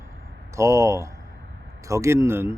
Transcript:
더 격 있는.